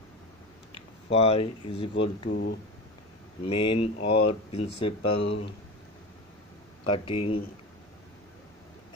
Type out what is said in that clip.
Phi is equal to main or principal cutting.